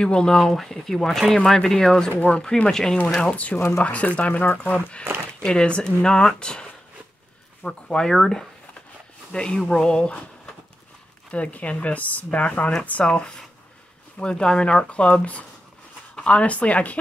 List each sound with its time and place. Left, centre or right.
0.0 s speech: centre
3.2 s speech: left
3.5 s speech: left
3.8 s speech: left
5.4 s speech: centre
13.0 s speech: centre